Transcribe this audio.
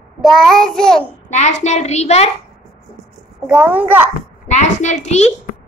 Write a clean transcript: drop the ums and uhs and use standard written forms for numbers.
Dolphin. National river? Ganga. National tree?